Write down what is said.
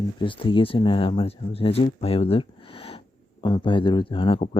Fresh થઈ ગયા છે ને અમારે જવાનું છે આજે ભાયાવદર. અમે ભાયાવદર જવાના કપડાં.